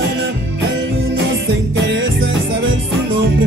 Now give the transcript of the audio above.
Algunos se interesan en saber su nombre.